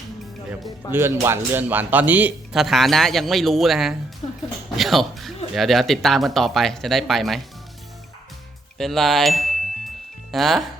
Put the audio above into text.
เดี๋ยวเลื่อนวันเลื่อนวัน ตอนนี้สถานะยังไม่รู้นะฮะ เดี๋ยวติดตามกันต่อไปจะได้ไปไหม เป็นไร ฮะ